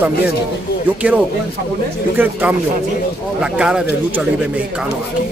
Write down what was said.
También. Yo quiero cambio la cara de lucha libre mexicano aquí.